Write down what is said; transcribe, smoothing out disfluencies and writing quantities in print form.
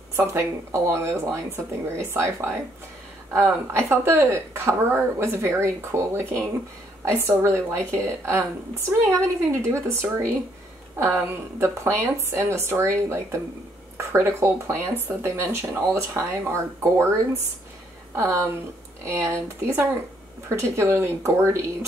Something along those lines, something very sci-fi. I thought the cover art was very cool looking. I still really like it. It doesn't really have anything to do with the story. The plants in the story, like the critical plants that they mention all the time, are gourds. And these aren't particularly gourdy.